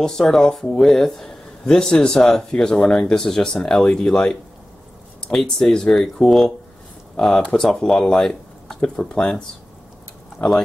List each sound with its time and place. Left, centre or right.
0.0 s speech: centre